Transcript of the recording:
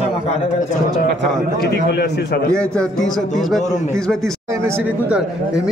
किती खोल्या असतील साधारण? ये 30 by 30 by 30 MSCB कुछ।